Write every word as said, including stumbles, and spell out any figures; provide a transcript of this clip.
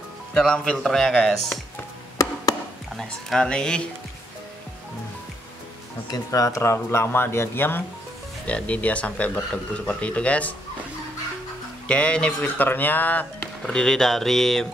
Dalam filternya guys, aneh sekali. Hmm. Mungkin karena terlalu lama dia diam, jadi dia sampai berdebu seperti itu guys. Oke, ini filternya terdiri dari